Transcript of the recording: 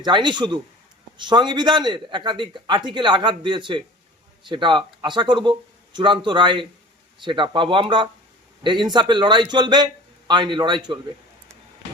যায়নি, শুধু সংবিধানের একাধিক আর্টিকেলে আঘাত দিয়েছে। সেটা আশা করব চূড়ান্ত রায়ে সেটা পাবো আমরা। এই ইনসাফের লড়াই চলবে, আইনি লড়াই চলবে।